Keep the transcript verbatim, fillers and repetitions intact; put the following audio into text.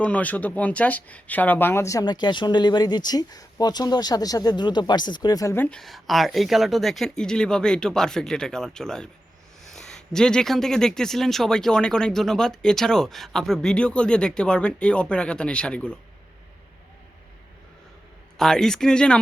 নয়শত পঞ্চাশ। সারা বাংলাদেশে আমরা cash on delivery দিচ্ছি। পছন্দ হওয়ার সাথে সাথে দ্রুত পারচেস করে ফেলবেন। আর এই কালারটা দেখেন, ইজিলিভাবে এটাও পারফেক্ট এটা কালার চলে আসবে। যে যেখান থেকে দেখতেছিলেন সবাইকে অনেক অনেক ধন্যবাদ। এছাড়াও আপনার ভিডিও কল দিয়ে দেখতে পারবেন এই অপেরা কাতানের শাড়িগুলো। আর স্ক্রিনে যে।